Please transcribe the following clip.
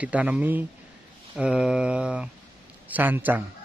Ditanami sancang.